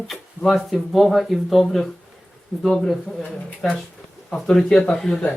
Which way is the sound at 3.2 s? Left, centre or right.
Centre.